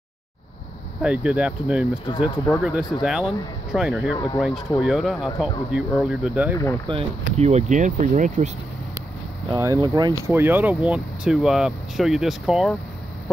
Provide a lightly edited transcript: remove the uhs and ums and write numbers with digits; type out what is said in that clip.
Hey, good afternoon, Mr. Zitzelberger. This is Alan Trainer here at LaGrange Toyota. I talked with you earlier today. I want to thank you again for your interest in LaGrange Toyota. Want to show you this car.